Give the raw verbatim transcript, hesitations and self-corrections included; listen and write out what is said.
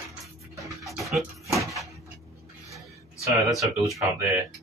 So that's our bilge pump there.